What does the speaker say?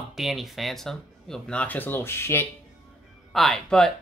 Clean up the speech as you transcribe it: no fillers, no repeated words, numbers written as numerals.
Danny Phantom. You obnoxious little shit. Alright, but